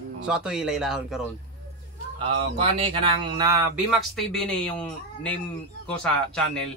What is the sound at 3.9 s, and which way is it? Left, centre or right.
Speech, centre.